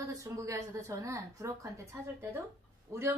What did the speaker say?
중국에서도 저는 브로커한테 찾을 때도.